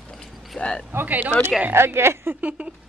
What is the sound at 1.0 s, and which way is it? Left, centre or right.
Speech, right.